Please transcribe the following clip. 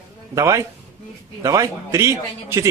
Давай. Давай. Три, четыре.